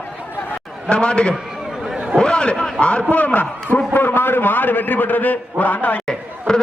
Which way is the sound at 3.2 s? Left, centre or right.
Left.